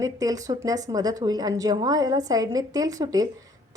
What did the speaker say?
तेल सुटण्यास मदत होईल आणि जेव्हा याला साईडने तेल सुटेल.